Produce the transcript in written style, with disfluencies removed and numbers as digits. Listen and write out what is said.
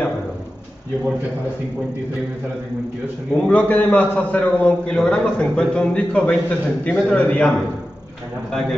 Yo porque sale 56 y me sale 58. Un bloque de masa 0,1 kilogramos se encuentra en un disco 20 centímetros de diámetro. O sea que